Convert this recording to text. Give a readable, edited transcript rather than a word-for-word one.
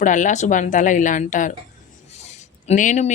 అల్లాహ్ సుబ్హానాహు వ తఆలా ఇలా అంటారు, నేను.